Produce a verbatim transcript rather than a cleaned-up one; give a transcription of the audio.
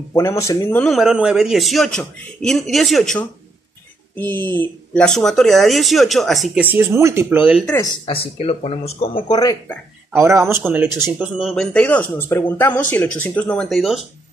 Ponemos el mismo número, nueve, dieciocho. Y dieciocho, y la sumatoria da dieciocho, así que sí es múltiplo del tres, así que lo ponemos como correcta. Ahora vamos con el ochocientos noventa y dos. Nos preguntamos si el ochocientos noventa y dos